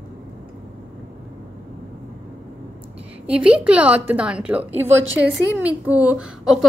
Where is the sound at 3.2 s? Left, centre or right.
Centre.